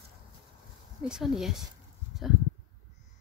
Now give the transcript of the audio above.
This one, yes. So.